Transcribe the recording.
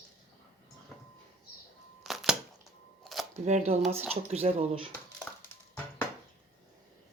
Biber dolması çok güzel olur.